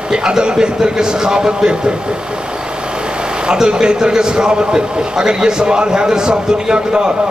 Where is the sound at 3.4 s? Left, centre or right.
Right.